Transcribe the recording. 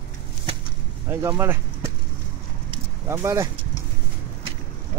はい、頑張れ。頑張れ。